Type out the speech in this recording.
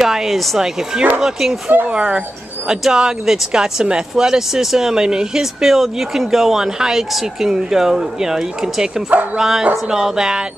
Guy is like, if you're looking for a dog that's got some athleticism, I mean, his build, you can go on hikes, you can go, you know, you can take him for runs and all that.